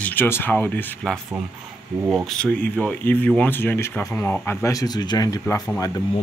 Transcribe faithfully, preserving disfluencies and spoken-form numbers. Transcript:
Just how this platform works. So if you're if you want to join this platform, I'll advise you to join the platform at the moment.